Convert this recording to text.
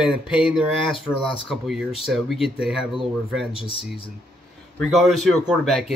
Been a pain in their ass for the last couple of years, so we get to have a little revenge this season. Regardless who our quarterback